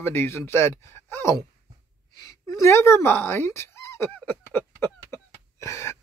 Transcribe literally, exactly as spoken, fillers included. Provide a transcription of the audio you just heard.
And said, oh, never mind.